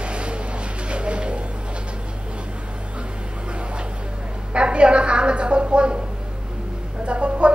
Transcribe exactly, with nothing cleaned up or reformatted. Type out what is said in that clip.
แป๊บเดียวนะคะ มันจะข้นๆ มันจะข้นๆ